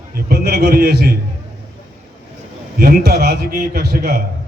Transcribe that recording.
ఇబ్బందులు గురి చేసి ఎంత రాజకీయ కక్షగా.